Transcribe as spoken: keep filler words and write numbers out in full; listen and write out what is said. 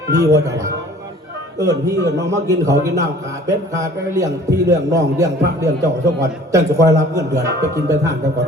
ดีว่าจะว่า เอิ้นพี่เอิ้นน้องมากินเขาวกินน้ำขาเป็ดขาไก่เลี้ยงพี่เลี้ยงน้องเลี้ยงพระเลี้ยงเจ้าซะก่อนจังจะคอยรับเงินเดือนไปกินไปทานซะก่อน.